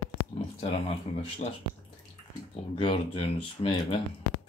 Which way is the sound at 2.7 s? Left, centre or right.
Left.